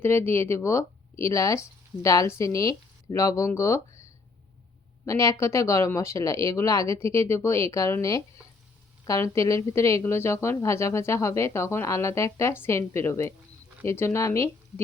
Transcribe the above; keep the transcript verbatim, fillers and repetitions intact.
ভিতরে দিয়ে দেব এলাচ, ডালচিনি, লবঙ্গ, মানে এক কথায় গরম মশলা। এগুলো আগে থেকে দেবো এই কারণে, কারণ তেলের ভিতরে এগুলো যখন ভাজা ভাজা হবে তখন আলাদা একটা সেন্ট বেরোবে, এর জন্য আমি।